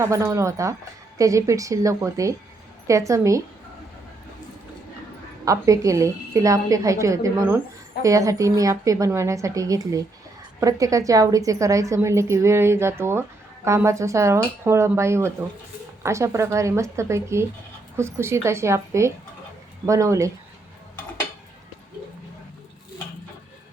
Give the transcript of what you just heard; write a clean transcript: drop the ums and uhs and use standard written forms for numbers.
बनवला होता, त्याचे पीठ शिल्लक होते, त्याचं मी आप्पे केले. तिला आप्पे खायचे होते म्हणून त्यासाठी मी आप्पे बनवण्यासाठी घेतले. प्रत्येकाच्या आवडीचे करायचं म्हणले की वेळही जातो, कामाचा सर्व खोळंबाही होतो. अशा प्रकारे मस्तपैकी खुसखुशीत असे आप्पे बनवले.